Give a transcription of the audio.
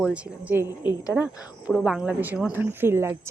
বলছিলাম যে এইটা না পুরো বাংলাদেশের মতন ফিল লাগছে।